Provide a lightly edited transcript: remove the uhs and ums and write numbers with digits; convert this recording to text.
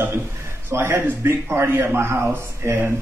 So I had this big party at my house, and